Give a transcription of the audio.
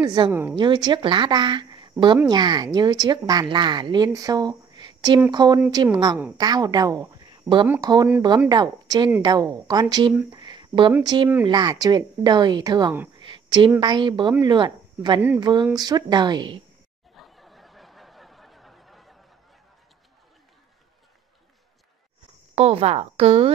Rừng như chiếc lá đa, bướm nhà như chiếc bàn là Liên Xô. Chim khôn chim ngẩng cao đầu, bướm khôn bướm đậu trên đầu con chim. Bướm chim là chuyện đời thường, chim bay bướm lượn vấn vương suốt đời. Cô vợ cứ.